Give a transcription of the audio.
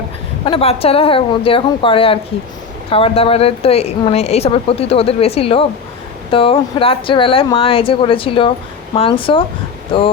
মানে বাচ্চারা যেরকম করে আর কি, খাবার দাবারের তো মানে এইসবের প্রতি তো ওদের বেশি লোভ। তো রাত্রেবেলায় মা এই যে করেছিল মাংস, তো।